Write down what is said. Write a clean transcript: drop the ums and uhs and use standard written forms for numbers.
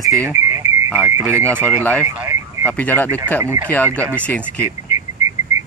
Testing. Ha, kita boleh dengar suara live. Tapi jarak dekat mungkin agak bising sikit.